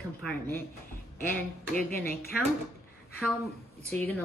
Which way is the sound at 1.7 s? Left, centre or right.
Left.